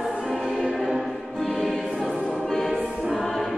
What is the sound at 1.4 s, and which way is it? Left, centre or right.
Choir, centre.